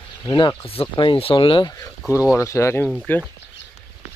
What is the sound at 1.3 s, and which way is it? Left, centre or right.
Speech, left.